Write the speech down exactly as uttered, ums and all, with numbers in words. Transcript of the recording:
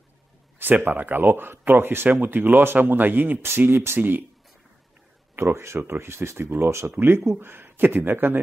Σε παρακαλώ, τρόχισέ μου τη γλώσσα μου να γίνει ψηλή ψηλή. Τρόχισε ο τροχιστής τη γλώσσα του λύκου και την έκανε.